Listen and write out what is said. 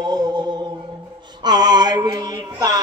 Are we